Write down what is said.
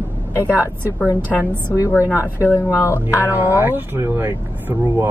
It got super intense. We were not feeling well at all. I actually like threw up.